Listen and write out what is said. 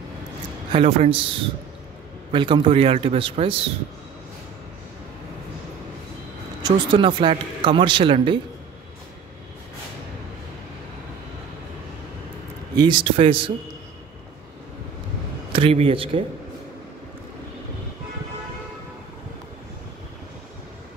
Hello friends, welcome to Realty Best Price. చూస్తున్న flat commercial అండి. East face 3 BHK.